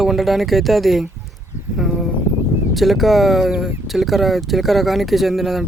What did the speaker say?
ఉండడానికి అయితే అది చిలక రకానికి చెందినది.